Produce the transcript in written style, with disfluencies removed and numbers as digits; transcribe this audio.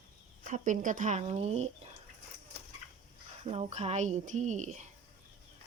ถ้าเป็นกระถางนี้ เราขายอยู่ที่